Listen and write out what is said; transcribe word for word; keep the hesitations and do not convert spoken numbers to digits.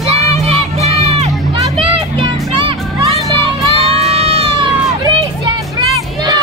¡La mejor! ¡Café siempre! ¡La mejor! ¡P R I siempre!